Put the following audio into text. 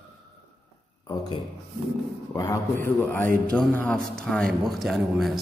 Okay, waxaa ku xigo "I don't have time", waqti anigu ma.